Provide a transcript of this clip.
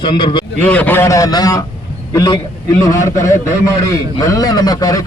ಸಂದರ್ಭ ಈ ಅಭಿಯಾನವನ್ನ ಇಲ್ಲಿ ಮಾಡ್ತಾರೆ. ದಯಮಾಡಿ ಎಲ್ಲ ನಮ್ಮ ಕಾರ್ಯ.